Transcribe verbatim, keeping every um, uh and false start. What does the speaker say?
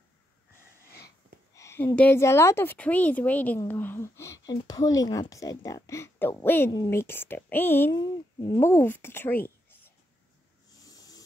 And there's a lot of trees raining and pulling upside down. The wind makes the rain move the trees.